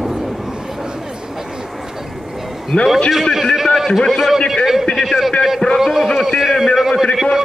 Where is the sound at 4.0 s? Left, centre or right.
Centre.